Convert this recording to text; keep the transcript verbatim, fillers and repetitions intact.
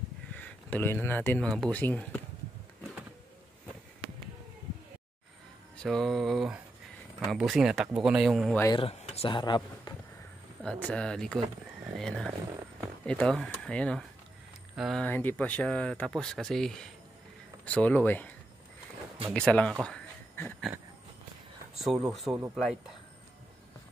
Tuloy na natin mga busing. So mga busing, natakbo ko na yung wire sa harap at sa likod. Ayan na. Ito, ayan o. Uh, hindi pa siya tapos kasi solo eh. Mag-isa lang ako. Solo, solo flight.